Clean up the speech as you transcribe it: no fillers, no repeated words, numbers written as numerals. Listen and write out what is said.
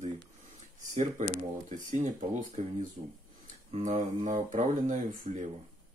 Серпа и молота, синей полоской внизу, направленной влево.